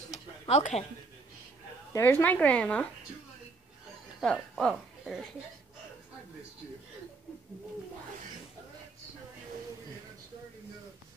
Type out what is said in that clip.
Okay. There's my grandma. Oh, there she is.